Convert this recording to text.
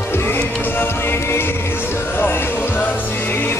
I planini za junaci.